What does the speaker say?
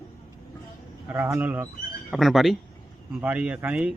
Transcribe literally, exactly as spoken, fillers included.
রাহানুল হক। আপনার বাড়ি? বাড়ি এখানেই।